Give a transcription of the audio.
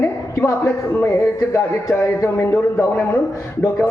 किंवा आपल्या गाडीच्या मेंदूवरून जाऊ नये म्हणून डोक्यावर.